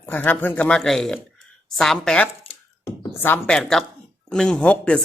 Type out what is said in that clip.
พหัสเพิ่นก็มักไอ้38 38 กับ 16 เดือน